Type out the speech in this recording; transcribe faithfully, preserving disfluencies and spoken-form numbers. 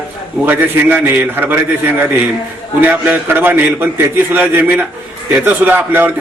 मुगाच्या शेंगा नेईल, हरभऱ्याच्या शेंगा नेईल, कुणी आपल्या कडबा नेईल, पण त्याची सुद्धा जमीन, त्याचा सुद्धा आपल्यावरती.